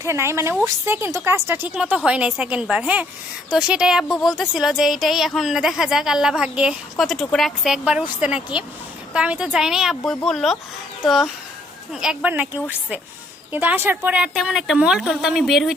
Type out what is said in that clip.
নাই, মানে উঠছে কিন্তু কাজটা ঠিক মতো হয় নাই সেকেন্ড বার। হ্যাঁ, তো সেটাই আব্বু বলতেছিল যে এটাই এখন দেখা যাক আল্লাহ ভাগ্যে কতটুকু রাখছে, একবার উঠছে নাকি। তো আমি তো যাই নাই, আব্বুই বললো তো একবার নাকি উঠছে, কিন্তু আসার পরে আর তেমন একটা মল টল তো আমি বের হইতে।